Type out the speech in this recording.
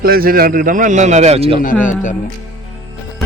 கிளை செடி நட்டுக்கிட்டோம்னா இன்னும் நிறையா வச்சுக்கலாம். இன்னும் நிறையா வச்சிடலாம்.